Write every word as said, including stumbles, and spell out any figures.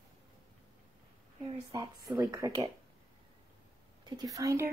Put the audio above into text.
Where is that silly cricket? Did you find her?